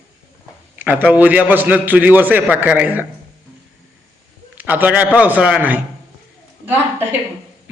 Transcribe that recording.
आता उद्यापासून चुलीवर स्वयंपाक करायचा. आता काय पावसाळा नाही. घाट आहे.